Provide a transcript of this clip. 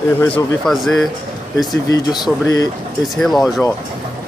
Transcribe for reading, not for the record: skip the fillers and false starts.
Eu resolvi fazer esse vídeo sobre esse relógio, ó.